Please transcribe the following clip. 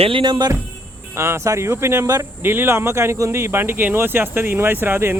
Delhi number, sorry, UP number, ఢిల్లీలో అమ్మకానికి ఉంది. ఈ బండికి ఎన్ఓసి వస్తుంది, ఇన్వాయిస్ రాదు.